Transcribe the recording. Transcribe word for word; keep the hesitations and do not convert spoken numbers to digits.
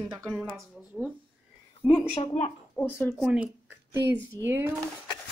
Dacă nu l-ați văzut. Bun, și acum o să-l conectez eu.